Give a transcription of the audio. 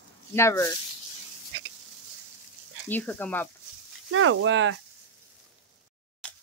Never. You pick them up. No.